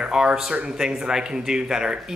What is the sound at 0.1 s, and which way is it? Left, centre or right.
Speech, centre.